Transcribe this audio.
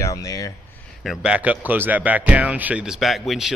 Down there. We're gonna back up, close that back down, show you this back windshield.